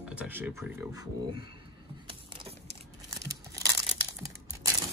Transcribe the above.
That's actually a pretty good pull.